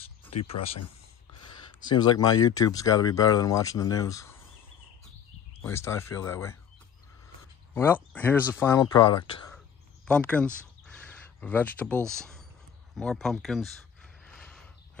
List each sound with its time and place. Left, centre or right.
0.3 s speech: left
1.8 s speech: centre
5.6 s speech: centre
7.7 s speech: centre
14.2 s mechanisms: centre